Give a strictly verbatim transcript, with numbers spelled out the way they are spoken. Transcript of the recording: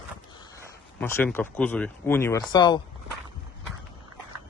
Машинка в кузові універсал.